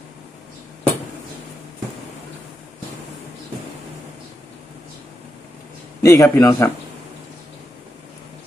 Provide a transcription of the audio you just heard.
นี่ครับพี่น้องครับ